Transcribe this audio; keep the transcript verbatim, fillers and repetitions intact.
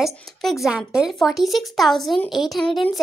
For example, forty-six thousand eight hundred